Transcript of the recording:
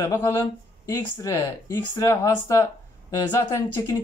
Bakalım. XR, XR hasta. Zaten çekinik.